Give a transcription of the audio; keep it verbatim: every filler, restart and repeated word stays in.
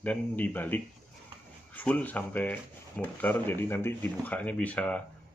Dan dibalik full sampai muter, jadi nanti dibukanya bisa.